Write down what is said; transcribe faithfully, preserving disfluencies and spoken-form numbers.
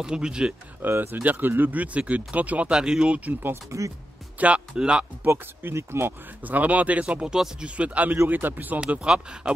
Ton budget. Euh, ça veut dire que le but, c'est que quand tu rentres à Rio, tu ne penses plus qu'à la boxe uniquement. Ça sera vraiment intéressant pour toi si tu souhaites améliorer ta puissance de frappe.